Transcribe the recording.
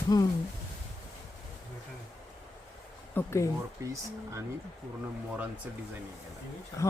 मोर piece आणि पूर्ण मोरांचं design आहे.